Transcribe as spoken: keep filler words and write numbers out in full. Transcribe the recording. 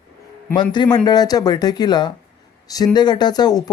मंत्रिमंडळाच्या बैठकीला शिंदे गटाचा उप.